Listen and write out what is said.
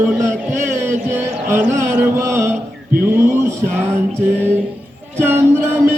बोलते जे अनर्व पियुषांचे चंद्र.